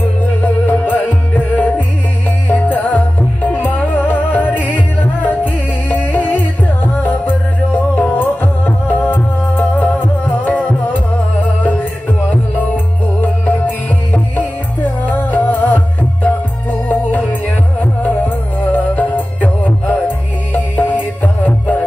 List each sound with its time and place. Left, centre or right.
0.2 s music: left
21.2 s music: left